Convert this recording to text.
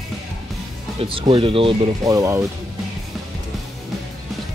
It squirted a little bit of oil out.